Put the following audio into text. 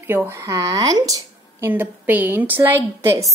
Your hand in the paint like this.